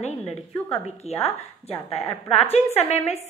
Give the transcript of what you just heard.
नहीं, लड़कियों का भी किया जाता है। और प्राचीन समय में।